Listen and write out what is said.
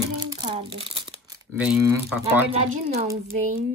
Trincada. Vem um pacote. Na verdade, não. Vem.